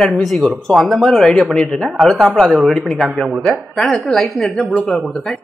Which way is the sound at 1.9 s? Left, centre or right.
Centre.